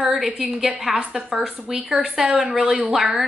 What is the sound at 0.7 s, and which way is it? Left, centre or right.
A woman's voice, centre.